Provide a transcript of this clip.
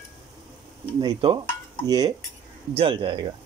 नहीं तो ये जल जाएगा।